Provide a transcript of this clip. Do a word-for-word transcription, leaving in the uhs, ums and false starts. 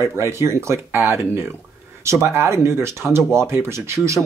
Right, right here and click add new. So by adding new, there's tons of wallpapers to choose from.